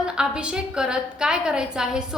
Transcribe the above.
अभिषेक करत काय करायचं आहे?